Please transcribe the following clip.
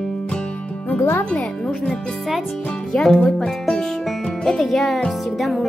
Но главное, нужно написать «Я твой подписчик». Это я всегда.